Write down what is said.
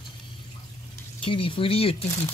Tutti frutti or stinky.